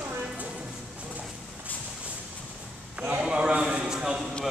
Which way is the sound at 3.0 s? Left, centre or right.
Right.